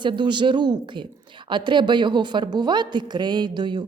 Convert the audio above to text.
Дуже руки, а треба його фарбувати крейдою.